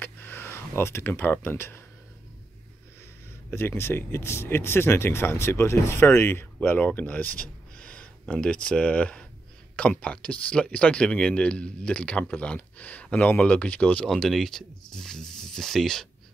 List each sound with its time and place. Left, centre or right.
0.0 s a sound: left
3.4 s speech: left
6.8 s speech: left
14.0 s speech: centre